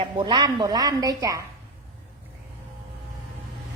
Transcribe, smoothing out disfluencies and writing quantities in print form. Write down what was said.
บโบราณโบราณได้จ้ะ